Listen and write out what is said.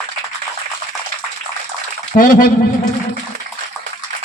Tara.